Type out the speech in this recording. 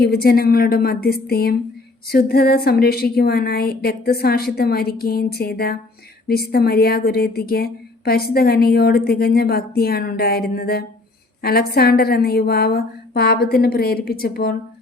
യുവജനങ്ങളുടെ മധ്യസ്ഥയും ശുദ്ധത സംരക്ഷിക്കുവാനായി രക്തസാക്ഷിത്വം വരിക്കുകയും ചെയ്ത വിശുദ്ധ മരിയ ഗൊരേത്തിക്ക് പരിശുദ്ധ കന്യകയോട് തികഞ്ഞ ഭക്തിയാണുണ്ടായിരുന്നത്. അലക്സാണ്ടർ എന്ന യുവാവ് പാപത്തിന് പ്രേരിപ്പിച്ചപ്പോൾ